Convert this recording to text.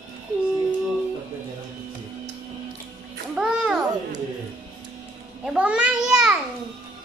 Ibu. Ibu mayan.